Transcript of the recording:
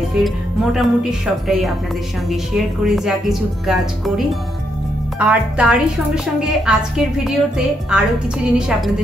লাইফের মোটামুটি সবটাই আপনাদের সঙ্গে শেয়ার করে যা কিছু কাজ করি। আর তারই সঙ্গে সঙ্গে আজকের ভিডিওতে আরও কিছু জিনিস আপনাদের